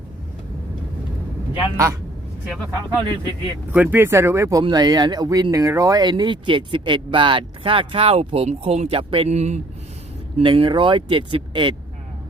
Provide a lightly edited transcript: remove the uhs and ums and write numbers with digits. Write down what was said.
ยัน อ่ะ เสียไปเข้าเรียนผิดอีก คุณพี่สรุปให้ผมหน่อยอ่ะวิน100ไอ้นี่71 บาท ค่าข้าวผมคงจะเป็น171 อ่า